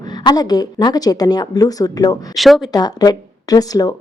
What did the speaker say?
అలాగే Naga Chaitanya blue suit లో, శోభిత red dress లో.